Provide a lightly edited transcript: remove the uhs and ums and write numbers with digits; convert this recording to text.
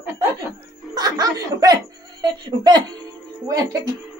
When.